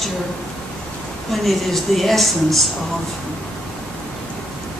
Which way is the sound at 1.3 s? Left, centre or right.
Centre.